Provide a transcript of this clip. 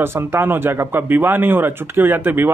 संतान हो जाएगा। आपका विवाह नहीं हो रहा, चुटकी हो जाते विवाह।